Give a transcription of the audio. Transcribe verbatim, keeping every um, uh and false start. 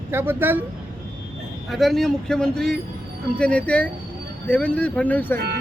त्याबद्दल आदरणीय मुख्यमंत्री, आमचे नेते देवेंद्र फडणवीस साहेब.